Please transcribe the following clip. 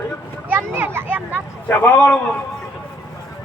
સભાવાળો.